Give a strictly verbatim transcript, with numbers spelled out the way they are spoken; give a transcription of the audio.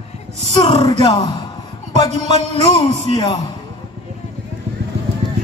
Surga bagi manusia.